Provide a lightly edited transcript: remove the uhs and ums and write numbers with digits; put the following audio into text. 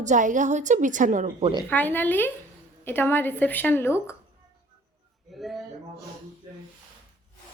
জায়গা হয়েছে বিছানার ওপরে। ফাইনালি এটা আমার রিসেপশন লুক।